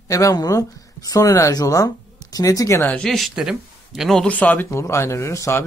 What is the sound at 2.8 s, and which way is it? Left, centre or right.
Speech, centre.